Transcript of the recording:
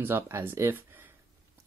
Up as if.